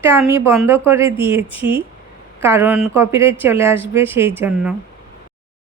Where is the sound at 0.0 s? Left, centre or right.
Centre.